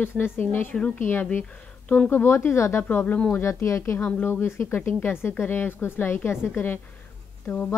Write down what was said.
उसने सीने शुरू किए हैं अभी, तो उनको बहुत ही ज़्यादा प्रॉब्लम हो जाती है कि हम लोग इसकी कटिंग कैसे करें, इसको सिलाई कैसे करें। तो।